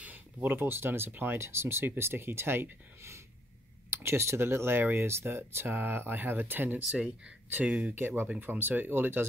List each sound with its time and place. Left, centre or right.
0.0 s speech: right
7.5 s speech: right